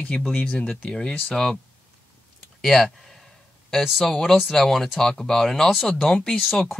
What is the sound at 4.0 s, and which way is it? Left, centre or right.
Speech, centre.